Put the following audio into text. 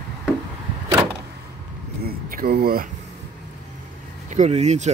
Let's go to the inside.